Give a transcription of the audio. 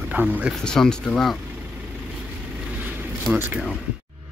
The panel if the sun's still out. So let's get on.